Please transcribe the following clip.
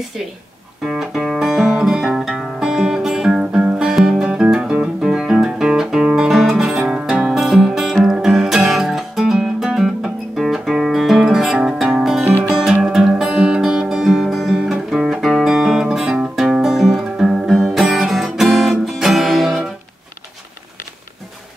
Three.